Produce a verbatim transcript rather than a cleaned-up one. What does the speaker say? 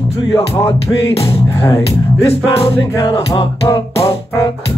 To your heartbeat, hey, it's pounding kinda hard. Uh, uh, uh.